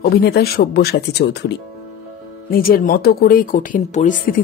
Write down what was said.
অভিনেতা সব্যসাচী চৌধুরী। নিজের মতো করেই কঠিন পরিস্থিতি।